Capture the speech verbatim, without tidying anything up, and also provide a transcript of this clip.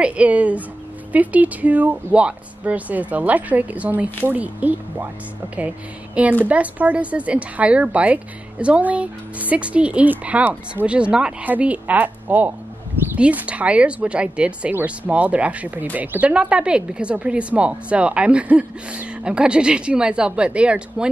Is fifty-two watts versus electric is only forty-eight watts, okay? And the best part is this entire bike is only sixty-eight pounds, which is not heavy at all. These tires, which I did say were small, they're actually pretty big, but they're not that big because they're pretty small. So I'm, I'm contradicting myself, but they are twenty.